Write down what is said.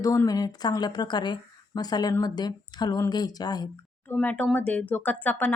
2 minute चांगल्या प्रकारे मसाल्यांमध्ये हलवून घ्यायचे आहेत. टोमॅटोमध्ये जो कच्चापणा.